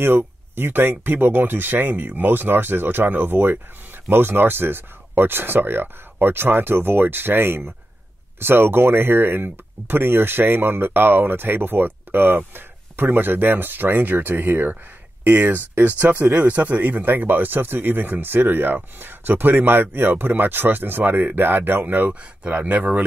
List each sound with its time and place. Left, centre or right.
0.0 s speech: right
22.4 s speech: right